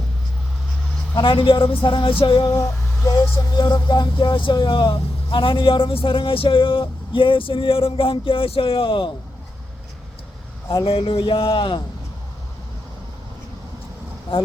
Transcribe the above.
하나님 여러분 사랑하셔요. 예수님 여러분과 함께 하셔요. 하나님 여러분 사랑하셔요. 예수님 여러분과 함께 하셔요. 할렐루야.